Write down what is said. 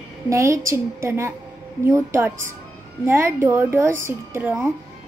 ನೈ ಚಿಂತನ, new thoughts. ನ ಡೋಡೋ ಸಿಗ್ತ್ರ.